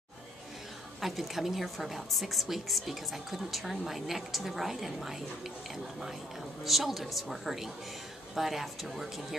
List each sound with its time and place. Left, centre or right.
1.0 s a woman's voice: centre
6.6 s a woman's voice: centre